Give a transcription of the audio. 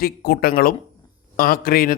കൂട്ടങ്ങളും ആക്രി.